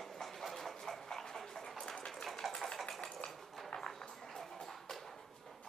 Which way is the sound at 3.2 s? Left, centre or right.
Left.